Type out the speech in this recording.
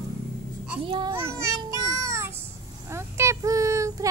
Iya. Oke, Bu.